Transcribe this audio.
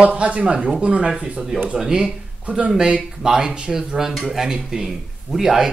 하지만 요구는 할 수 있어도 여전히 couldn't make my children do anything. 우리 아이.